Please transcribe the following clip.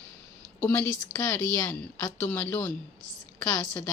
Umalis ka riyan at tumalon ka sa.